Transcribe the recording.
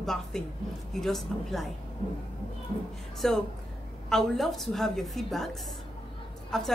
Bathing, you just apply. So I would love to have your feedbacks after.